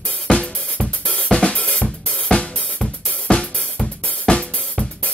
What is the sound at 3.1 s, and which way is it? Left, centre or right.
Drum, left.